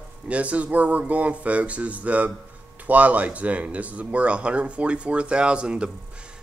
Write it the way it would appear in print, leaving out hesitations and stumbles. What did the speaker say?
This is where we're going, folks, is the Twilight Zone. This is where 144,000, the